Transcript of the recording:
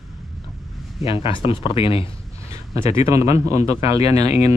Yang custom seperti ini. Nah, jadi teman-teman, untuk kalian yang ingin